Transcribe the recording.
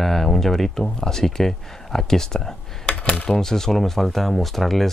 Un llaverito, así que aquí está. Entonces solo me falta mostrarles.